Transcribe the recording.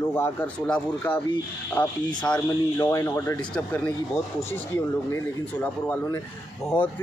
लोग आकर सोलापुर का भी peace, harmony, law and order disturb करने की बहुत कोशिश की उन लोग ने, लेकिन सोलापुर वालों ने बहुत।